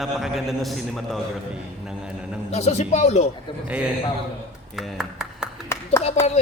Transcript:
Napakaganda ng cinematography ng movie. Nasaan si Paolo? Ayan. Yan. Ito ka, pare.